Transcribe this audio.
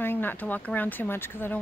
Trying not to walk around too much because I don't